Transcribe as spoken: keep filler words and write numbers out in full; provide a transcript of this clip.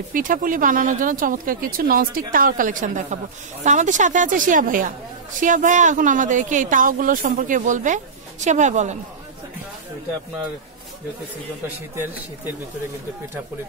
পিঠাপুলি বানানোর জন্য চমৎকার কিছু ননস্টিক তাওয়ার কালেকশন দেখাবো। তো আমাদের সাথে আছে শিয়া ভাইয়া। শিয়া ভাইয়া এখন আমাদেরকে এই তাওয়াগুলো সম্পর্কে বলবে। শিয়া ভাইয়া বলেন। এটা আপনার যেহেতু সিজনটা শীতের, শীতের ভিতরে কিন্তু পিঠাপুলি।